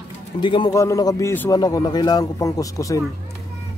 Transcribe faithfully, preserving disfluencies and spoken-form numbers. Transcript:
Hindi kamukha nung naka B S one ako na kailangan ko pang kuskusin.